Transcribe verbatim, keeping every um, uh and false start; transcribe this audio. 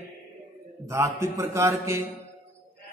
धात्विक प्रकार के।